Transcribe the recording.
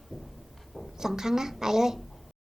สองครั้งนะ ไปเลย